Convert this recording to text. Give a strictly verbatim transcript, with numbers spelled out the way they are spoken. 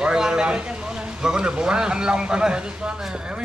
Rồi con được bố ăn, ăn long con ơi.